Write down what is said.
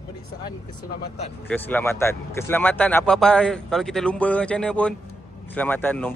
Pemeriksaan keselamatan. Keselamatan. Keselamatan apa-apa kalau kita lumba macam mana pun, keselamatan nombor.